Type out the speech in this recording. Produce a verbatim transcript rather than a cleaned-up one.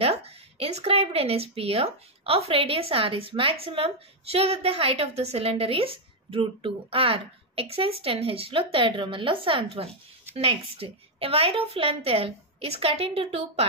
Inscribed in a sphere of radius r is maximum. Show that the height of the cylinder is root two r. Exercise ten H లో third రోమన్లో seventh one. Next, a wire of length L is cut into two parts.